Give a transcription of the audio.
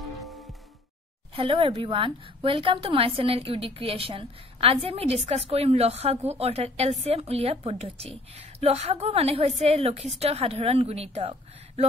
Hello everyone, welcome to my channel UD Creation. আজি আমি discuss কৰিম লসাগু অৰ্থাৎ LCM উলিওৱা পদ্ধতি। লসাগু মানে হৈছে লঘিষ্ঠ সাধাৰণ গুণিতক।